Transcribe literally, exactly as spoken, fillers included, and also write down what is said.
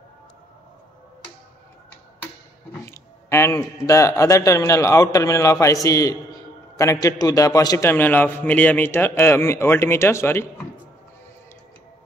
And the other terminal, out terminal of I C connected to the positive terminal of millimeter, uh, voltmeter, sorry.